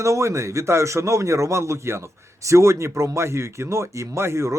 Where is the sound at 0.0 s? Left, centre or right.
Right.